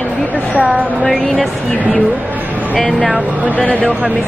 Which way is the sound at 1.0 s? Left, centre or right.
Centre.